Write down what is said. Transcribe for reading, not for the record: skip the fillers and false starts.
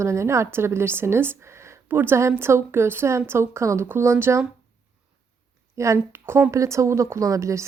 Malzemelerini arttırabilirsiniz. Burada hem tavuk göğsü hem tavuk kanadı kullanacağım. Yani komple tavuğu da kullanabilirsiniz.